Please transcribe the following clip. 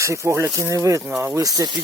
Перший погляд і не видно, а листя.